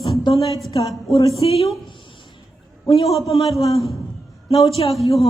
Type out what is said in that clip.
Донецька у Росію. У нього померла на очах його.